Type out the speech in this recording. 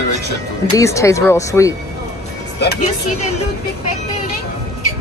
These taste real sweet. You see the Ludwig Beck building?